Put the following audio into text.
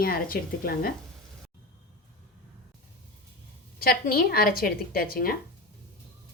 அரைச்சி எடுத்துக்கலாங்க. சட்னி அரைச்சி எடுத்துக்கிட்டாச்சுங்க.